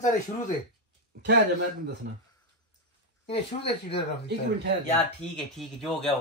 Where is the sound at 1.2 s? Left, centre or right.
Right.